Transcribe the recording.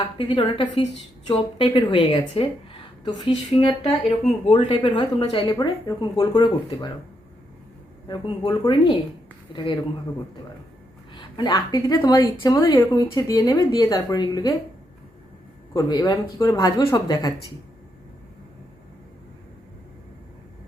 আকৃতিটা অনেকটা fish chop টাইপের হয়ে গেছে। তো ফিশ ফিঙ্গারটা এরকম গোল টাইপের হয়, তোমরা চাইলে পরে এরকম গোল করে করতে পারো। এরকম গোল করে নিয়ে এটাকে এরকমভাবে করতে পারো। মানে আকৃতিটা তোমার ইচ্ছে মতো যেরকম ইচ্ছে দিয়ে নেবে, দিয়ে তারপরে এগুলোকে করবে। এবার আমি কী করে ভাজবো সব দেখাচ্ছি।